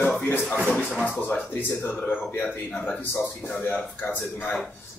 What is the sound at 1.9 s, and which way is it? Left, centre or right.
Speech, left.